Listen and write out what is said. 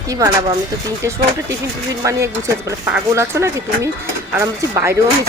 কী বানাবো? আমি তো 3টের সময় উঠে টিফিন টিফিন বানিয়ে গুছিয়েছি, মানে পাগল আছো নাকি তুমি? আর আমি বলছি বাইরেও আমি।